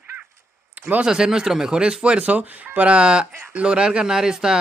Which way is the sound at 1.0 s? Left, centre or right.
Centre.